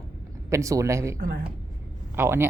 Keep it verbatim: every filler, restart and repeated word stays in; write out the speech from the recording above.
เป็นศูนย์เลยครับพี่ อันไหนครับ เอาอันเนี้ย